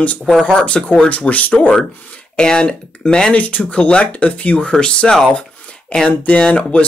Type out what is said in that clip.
Where harpsichords were stored, and managed to collect a few herself, and then was